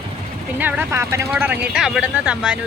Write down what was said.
പിന്നെ അവിടെ പാപ്പനംകോട് ഇറങ്ങിയിട്ട് അവിടുന്ന് തമ്പാനൂർ.